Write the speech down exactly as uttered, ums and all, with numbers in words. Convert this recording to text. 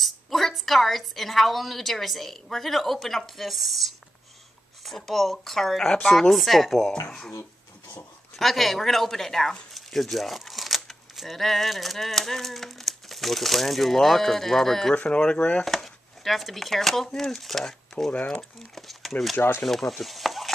Sports Cards in Howell, New Jersey. We're going to open up this football card Absolute box set. Football. Absolute football. Okay, we're going to open it now. Good job. Da, da, da, da, da. Looking for Andrew Luck or Robert Griffin autograph. Do I have to be careful? Yeah, back, pull it out. Maybe Josh can open up the